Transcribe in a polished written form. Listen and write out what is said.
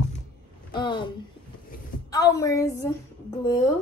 Elmer's glue.